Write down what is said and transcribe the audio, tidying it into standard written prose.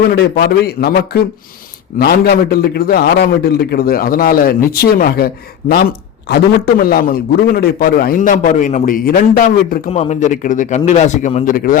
குருவினுடைய பார்வை நமக்கு 4ஆம் வீட்டில் இருக்கிறது, 6ஆம் வீட்டில் இருக்கிறது. அதனால நிச்சயமாக நாம் அது மட்டும் இல்லாமல் குருவினுடைய பார்வை 5ஆம் பார்வை நம்முடைய 2ஆம் வீட்டிற்கும் அமைந்திருக்கிறது, கன்னிராசிக்கு அமைந்திருக்கிறது.